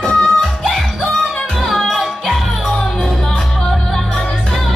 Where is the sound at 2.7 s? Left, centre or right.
Centre.